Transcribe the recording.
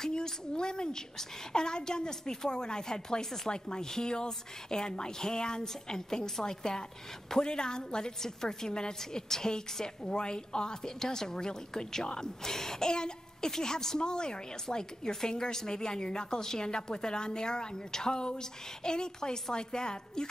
Can use lemon juice. And I've done this before when I've had places like my heels and my hands and things like that. Put it on, let it sit for a few minutes. It takes it right off. It does a really good job. And if you have small areas like your fingers, maybe on your knuckles, you end up with it on there, on your toes, any place like that, you